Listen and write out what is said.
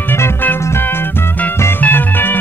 (no speech)